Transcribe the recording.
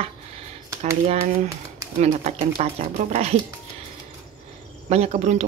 Kalian mendapatkan pacar, bro, bray. Banyak keberuntungan.